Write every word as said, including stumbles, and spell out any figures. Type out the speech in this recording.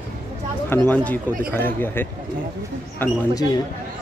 हनुमान जी को दिखाया गया है। ये हनुमान जी हैं।